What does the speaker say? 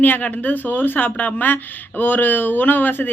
கடந்து சோறு சாப்பிடாம ஒரு உணவு வசதி.